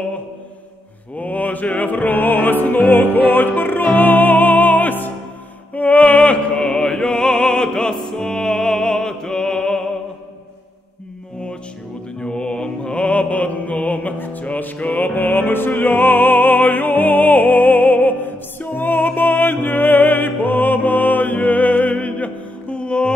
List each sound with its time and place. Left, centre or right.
1.1 s music: left
5.8 s a sound: left
6.8 s opera: left
8.3 s music: left
12.2 s music: left
14.6 s music: left
21.8 s music: left